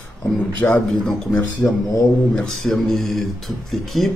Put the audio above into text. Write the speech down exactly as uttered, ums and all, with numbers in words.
Amin'olo jiaby. Donc merci aminao, merci amin'ny toute l'équipe.